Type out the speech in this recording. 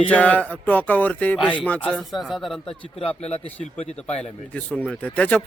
त्या टोकावरती भीष्माचं असं साधारणतः चित्र आपल्याला ते शिल्प तिथं पाहायला मिळते. दिसून मिळते. त्याच्या.